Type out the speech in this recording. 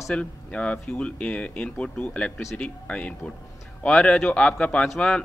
Fuel input to electricity input. और जो आपका पांचवा